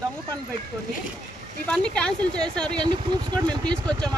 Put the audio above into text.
దొంగ పని పెట్టుకొని ఇవన్నీ క్యాన్సిల్ చేశారు. ఇవన్నీ ప్రూఫ్స్ కూడా మేము తీసుకొచ్చాము.